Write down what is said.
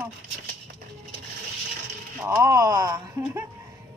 Đó.